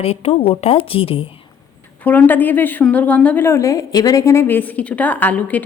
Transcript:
একটু গোটা জিরে। ফোড়নটা দিয়ে বেশ সুন্দর গন্ধ বেরোলে এবার এখানে বেশ কিছুটা আলু কেটে।